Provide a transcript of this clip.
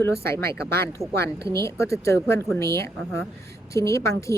รถสายใหม่กลับบ้านทุกวัน ทีนี้ก็จะเจอเพื่อนคนนี้อือฮะทีนี้บางที